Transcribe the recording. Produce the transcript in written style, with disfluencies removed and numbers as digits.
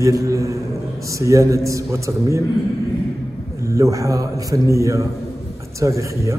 ديال صيانة وترميم اللوحة الفنية التاريخية.